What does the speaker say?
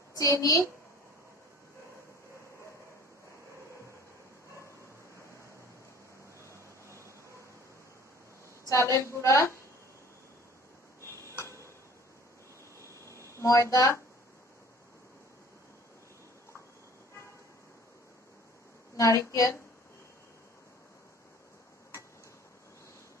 চিনি, চালের গুঁড়া, ময়দা, নারিকেল।